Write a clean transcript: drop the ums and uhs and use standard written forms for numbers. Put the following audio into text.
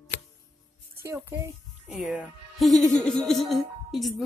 Is he okay? Yeah. He just.